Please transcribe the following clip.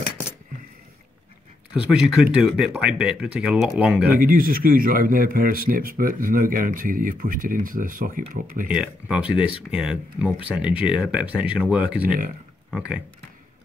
Because I suppose you could do it bit by bit, but it'd take a lot longer. You could use a screwdriver and a pair of snips, but there's no guarantee that you've pushed it into the socket properly. Yeah, but obviously this, you know, more percentage, better percentage is going to work, isn't it? Yeah. Okay.